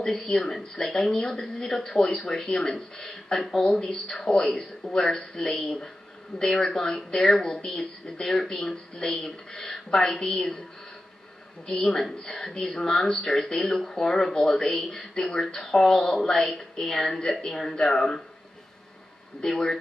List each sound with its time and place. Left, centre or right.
0.3 s speech: centre
11.6 s speech: centre
19.4 s speech: centre